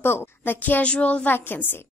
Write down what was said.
The casual vacancy.